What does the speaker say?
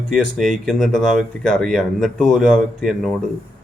വ്യക്തിയെ സ്നേഹിക്കുന്നുണ്ടെന്ന് ആ വ്യക്തിക്ക് അറിയാം. എന്നിട്ട് പോലും ആ വ്യക്തി എന്നോട്.